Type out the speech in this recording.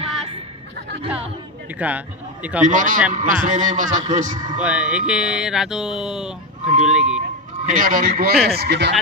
Tiga. Tiga SMK. Gimana Mas Rere, Mas Agus? Wah, iki Ratu Gendul iki. Ini ada request gedang.